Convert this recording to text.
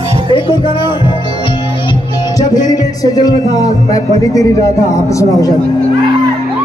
एक और गाना जब हेरी मेट सेजल में था, मैं बनी तेरी राधा, आप सुनाओ शायद।